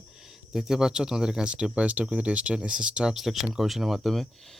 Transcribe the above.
দেখতে পাচ্ছ তোমাদের এখানে step by step কিন্তু state staff selection কমিশনের মাধ্যমে।